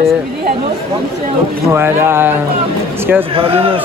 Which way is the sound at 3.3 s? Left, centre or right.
Right.